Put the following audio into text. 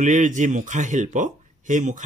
যি মুখাশিল্প, সেই মুখা।